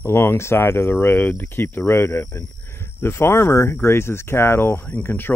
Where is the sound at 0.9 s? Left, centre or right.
Left.